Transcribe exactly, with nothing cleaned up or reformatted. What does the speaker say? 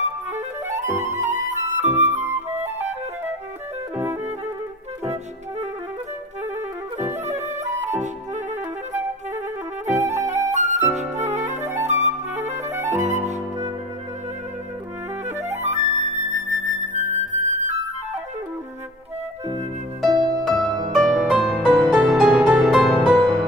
(no speech)